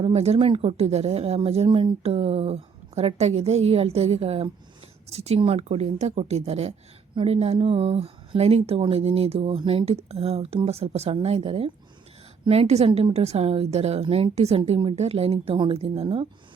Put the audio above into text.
ಅವರು ಮೆಜರ್ಮೆಂಟ್ ಕೊಟ್ಟಿದ್ದಾರೆ. ಆ ಮೆಜರ್ಮೆಂಟು ಕರೆಕ್ಟಾಗಿದೆ, ಈ ಅಳತೆಗೆ ಸ್ಟಿಚಿಂಗ್ ಮಾಡಿಕೊಡಿ ಅಂತ ಕೊಟ್ಟಿದ್ದಾರೆ. ನೋಡಿ, ನಾನು ಲೈನಿಂಗ್ ತೊಗೊಂಡಿದ್ದೀನಿ. ಇದು 90, ತುಂಬ ಸ್ವಲ್ಪ ಸಣ್ಣ ಇದ್ದಾರೆ, 90 ಸೆಂಟಿಮೀಟರ್ ಇದ್ದಾರೆ. 90 ಸೆಂಟಿಮೀಟರ್ ಲೈನಿಂಗ್ ತೊಗೊಂಡಿದ್ದೀನಿ ನಾನು.